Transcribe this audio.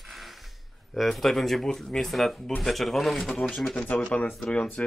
Tutaj będzie miejsce na butlę czerwoną i podłączymy ten cały panel sterujący.